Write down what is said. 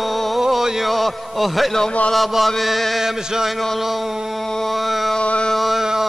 Yo oh hello mala babim şahin.